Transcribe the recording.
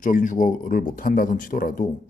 적인 휴거를 못한다 손 치더라도.